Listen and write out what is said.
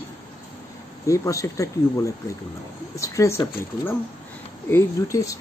এই পাশে একটা কিউ বল অ্যাপ্লাই করলাম, স্ট্রেস অ্যাপ্লাই করলাম। এই দুটি।